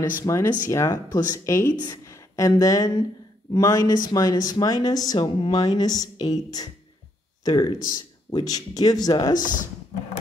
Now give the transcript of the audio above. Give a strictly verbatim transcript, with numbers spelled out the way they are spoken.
Minus, minus, yeah, plus eight, and then minus, minus, minus, so minus eight thirds, which gives us